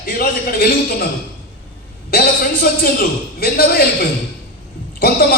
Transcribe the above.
ఈరోజు ఇక్కడ వెలుగుతున్నారు. వీళ్ళ ఫ్రెండ్స్ వచ్చిండ్రు, విన్నరు, వెళ్ళిపోయిండ్రు. కొంతమంది.